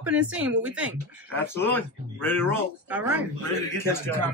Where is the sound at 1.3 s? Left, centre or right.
Centre.